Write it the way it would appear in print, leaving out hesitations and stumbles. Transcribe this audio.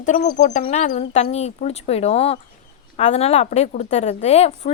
திரும்ப போட்டோம்னா அது வந்து தண்ணி புளிச்சு போயிடும். அதனால் அப்படியே கொடுத்துட்றது.